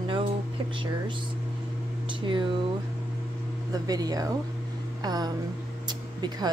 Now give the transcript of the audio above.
No pictures to the video because